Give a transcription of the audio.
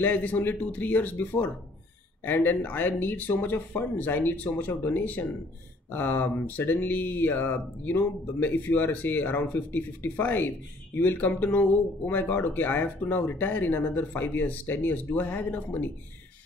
This only 2-3 years before, and then I need so much of funds, I need so much of donation. Suddenly, if you are say around 50, 55, you will come to know, oh my god, okay, I have to now retire in another 5 years, 10 years. Do I have enough money?